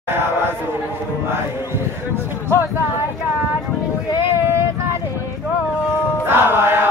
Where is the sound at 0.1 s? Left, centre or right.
Right.